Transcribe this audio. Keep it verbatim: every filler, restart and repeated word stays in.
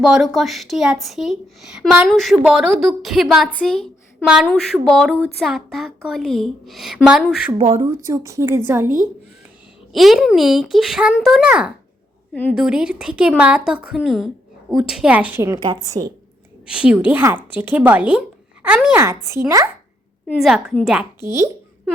বড় কষ্টে আছে, মানুষ বড় দুঃখে বাঁচে, মানুষ বড় চাতা কলে, মানুষ বড় চোখের জলে, এর নেই কি সান্ত্বনা? দূরের থেকে মা তখনই উঠে আসেন কাছে, শিউরে হাত রেখে বলেন, আমি আছি না, যখন ডাকি।